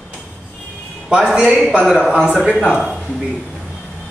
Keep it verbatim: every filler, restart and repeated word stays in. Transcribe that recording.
पांच दिया पंद्रह, आंसर कितना बी।